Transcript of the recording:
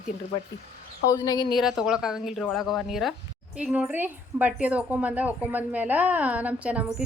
ರೀ ಬಟ್ಟೆ. ಹೌಜ್ನಾಗಿನ ನೀರ ತೊಗೊಳಕ್ಕಾಗಂಗಿಲ್ಲ ರೀ ಒಳಗವ ನೀರು. ಈಗ ನೋಡ್ರಿ, ಬಟ್ಟೆ ಅದು ಒಕ್ಕೊಂಬಂದ್ಮೇಲೆ ನಮ್ಮ ಚೆನ್ನಮ್ಮತಿ.